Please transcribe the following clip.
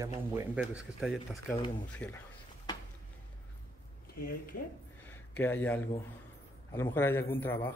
Llama un buen, pero es que está ahí atascado de murciélagos. ¿Qué hay qué? Que hay algo. A lo mejor hay algún trabajo.